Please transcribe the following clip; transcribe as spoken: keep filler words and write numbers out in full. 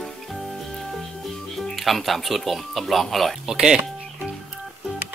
ทำตามสูตรผมรับรองอร่อยโอเค